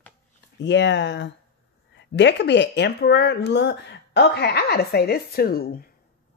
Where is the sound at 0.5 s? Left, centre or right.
Left.